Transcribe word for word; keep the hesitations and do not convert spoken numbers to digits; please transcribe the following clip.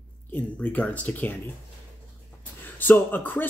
in regards to candy. So a crisp.